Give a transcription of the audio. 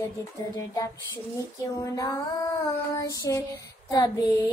যদি তোর ডাক শুনি কেউ না আসে, তবে।